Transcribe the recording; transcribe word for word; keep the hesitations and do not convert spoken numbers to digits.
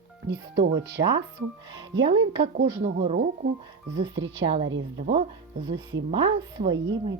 І з того часу ялинка кожного року зустрічала Різдво з усіма своїми.